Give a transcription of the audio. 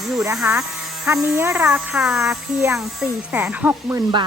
อยู่นะคะ คันนี้ราคาเพียง 460,000 บาท